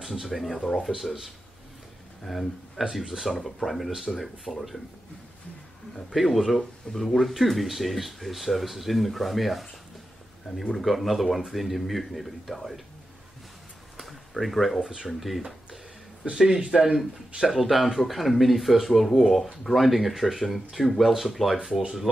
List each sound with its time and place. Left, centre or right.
0.0 s speech: centre
2.3 s speech: centre
4.5 s speech: left
6.1 s speech: centre
10.7 s speech: centre
14.4 s speech: centre
14.8 s speech: centre
15.1 s speech: centre
16.5 s speech: right
16.8 s speech: centre